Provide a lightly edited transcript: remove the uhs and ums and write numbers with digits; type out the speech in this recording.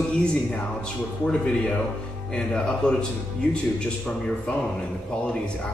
Easy now to record a video and upload it to YouTube just from your phone, and the quality is